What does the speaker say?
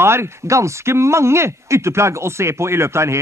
Har ganske mange ytterplagg å se på i løpet av en hel.